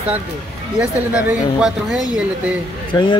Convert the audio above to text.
Y este le navega en 4G y LTE.